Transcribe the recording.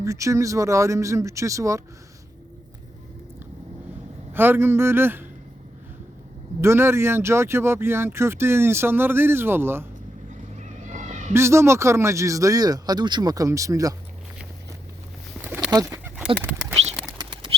Bütçemiz var, ailemizin bütçesi var. Her gün böyle döner yiyen, cağ kebap yiyen, köfte yiyen insanlar değiliz valla. Biz de makarnacıyız dayı. Hadi uçun bakalım, bismillah. Hadi, hadi.